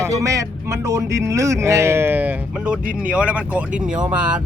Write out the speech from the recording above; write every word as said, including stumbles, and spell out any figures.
ตัวแม่มันโดนดินลื่นไง เออ มันโดนดินเหนียวแล้วมันเกาะดินเหนียวมา